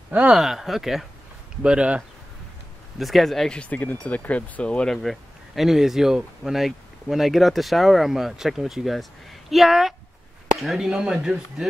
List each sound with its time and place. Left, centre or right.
0.1 s speech: centre
0.4 s speech: centre
1.6 s speech: centre
3.0 s speech: centre